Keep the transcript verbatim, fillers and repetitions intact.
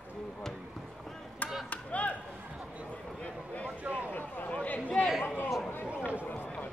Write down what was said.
Kurwa i...